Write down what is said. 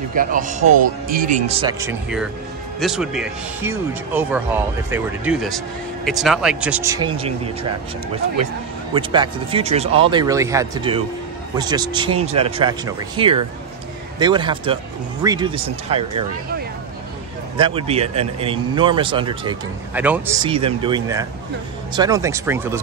You've got a whole eating section here. This would be a huge overhaul if they were to do this. It's not like just changing the attraction, which Back to the Future is all they really had to do was just change that attraction over here. They would have to redo this entire area. Oh, yeah. That would be an enormous undertaking. I don't see them doing that. No. So I don't think Springfield is